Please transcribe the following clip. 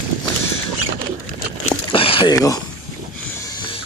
There you go.